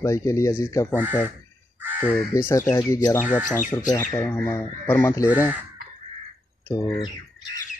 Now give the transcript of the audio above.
Supply के लिए अजीज़ का फार्म पर तो बेच सकता है जी। 11,500 रुपये पर हम पर मंथ ले रहे हैं। तो।